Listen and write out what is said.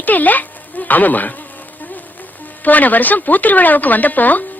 இல்ல? ஆமாமா. போன வருஷம் பூத்திருவிழாவுக்கு வந்தப்போ.